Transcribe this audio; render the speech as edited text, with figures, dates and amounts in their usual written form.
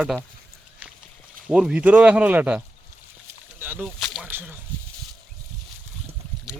ল্যাটা, ওর ভিতরেও এখনো ল্যাটা। দাদু।